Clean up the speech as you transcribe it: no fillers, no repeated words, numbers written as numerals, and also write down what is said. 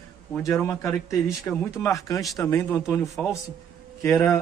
Onde era uma característica muito marcante também do Antônio Falsi, que era